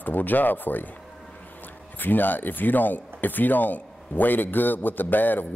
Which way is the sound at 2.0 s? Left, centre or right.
Left.